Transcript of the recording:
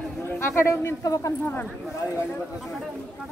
ಆ ಕಡೆ ಹೋಗಿ ನಿಂತ್ಕೋಬೇಕಂತ ನೋಡೋಣ.